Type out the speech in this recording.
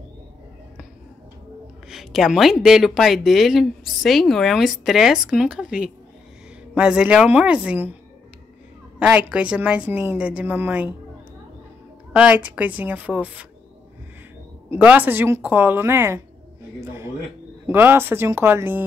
Que a mãe dele, o pai dele, senhor, é um estresse que nunca vi. Mas ele é um amorzinho. Ai, coisa mais linda de mamãe. Ai, que coisinha fofa. Gosta de um colo, né? Gosta de um colinho.